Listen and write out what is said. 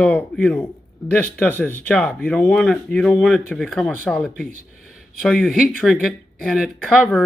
So, you know, this does its job. You don't want it to become a solid piece. So you heat shrink it and it covers.